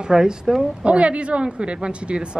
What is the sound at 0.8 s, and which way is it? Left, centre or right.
Speech, right.